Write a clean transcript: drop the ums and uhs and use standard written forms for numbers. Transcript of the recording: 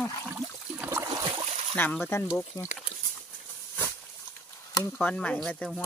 น้ำบ่ทันบกอยู่ เห็นขอนไม้ว่าแต่หัว